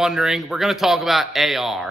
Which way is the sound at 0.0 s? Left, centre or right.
Centre.